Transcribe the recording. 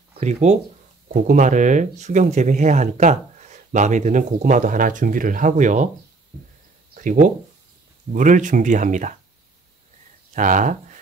그리고 고구마를 수경재배해야 하니까 마음에 드는 고구마도 하나 준비를 하고요. 그리고 물을 준비합니다. 자,